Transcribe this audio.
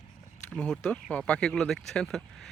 মুহূর্ত। পাখিগুলো দেখছেন।